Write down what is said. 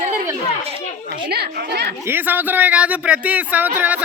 ఈ సంవత్సరమే కాదు, ప్రతి సంవత్సరం.